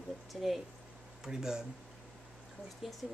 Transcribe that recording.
Today? Pretty bad. Oh, yes, it